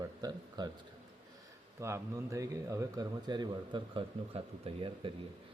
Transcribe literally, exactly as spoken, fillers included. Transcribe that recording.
વળતર ખર્ચ ખાતું. તો આમ નોંધ થઈ ગઈ. હવે કર્મચારી વળતર ખર્ચનું ખાતું તૈયાર કરીએ.